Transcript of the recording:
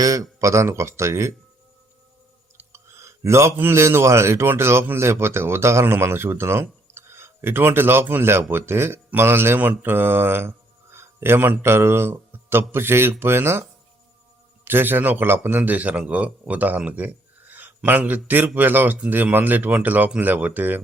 పదానికి వస్తాయి. లోపం లేని ఎటువంటి లోపం లేకపోతే, ఉదాహరణ మనం చూస్తున్నాం, ఎటువంటి లోపం లేకపోతే మనల్ని ఏమంటారు? తప్పు చేయకపోయినా చేశాను ఒకళ్ళు అపనింద చేశారనుకో ఉదాహరణకి, మనకి తీర్పు ఎలా వస్తుంది? మనలో ఎటువంటి లోపం లేకపోతే.